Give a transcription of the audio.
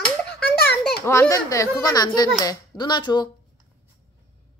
안 돼, 안 돼. 어, 안 된대. 그건 안 된대. 누나 줘.